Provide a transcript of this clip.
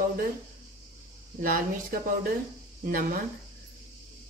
Powder, लाल मिर्च का powder, नमक।